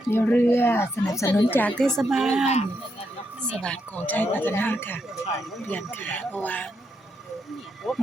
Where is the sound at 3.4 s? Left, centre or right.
Centre.